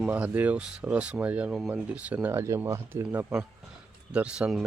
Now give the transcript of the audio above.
મહાદેવ, સરસ મજાનું મંદિર છે અને આજે મહાદેવના પણ દર્શન.